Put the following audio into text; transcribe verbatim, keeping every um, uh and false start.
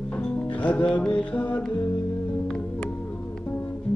გადავიღალე.